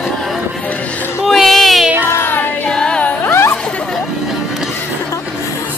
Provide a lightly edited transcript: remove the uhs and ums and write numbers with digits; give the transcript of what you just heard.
We are young.